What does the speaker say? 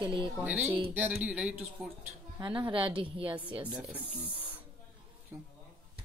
के लिए कौन सी? They are ready to support. है ना, ready, yes. Definitely. क्यों?